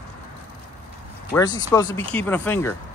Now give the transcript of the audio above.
Where's he supposed to be keeping a finger?